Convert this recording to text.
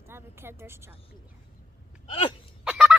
That because there's choppy.